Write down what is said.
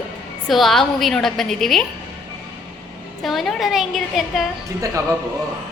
So ಆ movie ನೋಡೋಕೆ ಬಂದಿದ್ದೀವಿ. ಸೊ ನೋಡೋಣ ಹೆಂಗಿರುತ್ತೆ ಅಂತ. ಚಿಂತ ಕಬಾಬು.